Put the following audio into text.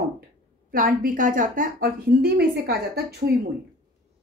Plant भी कहा जाता है और हिंदी में इसे कहा जाता है छुई मुई।